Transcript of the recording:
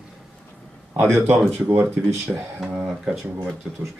Ali o tome ću govoriti više kad ćemo govoriti o tužbi.